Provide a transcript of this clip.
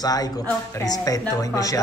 Mosaico, rispetto invece.